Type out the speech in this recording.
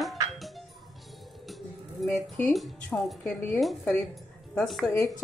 मेथी छौंक के लिए करीब 10 से 1।